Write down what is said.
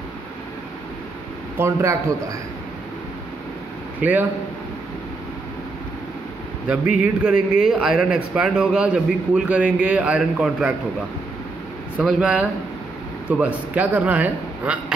Contract होता है। Clear? जब भी हीट करेंगे आयरन एक्सपैंड होगा, जब भी कूल करेंगे आयरन कॉन्ट्रैक्ट होगा। समझ में आया? तो बस क्या करना है?